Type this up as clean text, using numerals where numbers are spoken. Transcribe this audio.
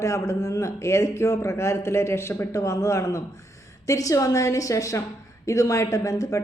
അവിടെ നിന്ന് ഏതൊക്കെയോ പ്രകാരത്തിൽ രക്ഷപ്പെട്ടു വന്നതാണെന്നും തിരിച്ചു വന്നതിന് ശേഷം ഇതുമായിട്ട് ബന്ധപ്പെട്ട.